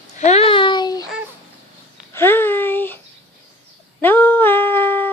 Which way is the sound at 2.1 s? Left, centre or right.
Centre.